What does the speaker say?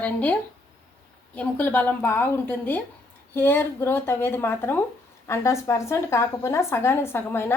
అండి. ఎముకల బలం బాగుంటుంది. హెయిర్ గ్రోత్ అవేది మాత్రం 100% కాకపోయినా సగానికి సగమైన.